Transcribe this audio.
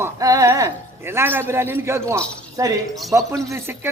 என்னடா பிரியாணின்னு கேட்குவான். சரி. பப்புன்னு சிக்கன்.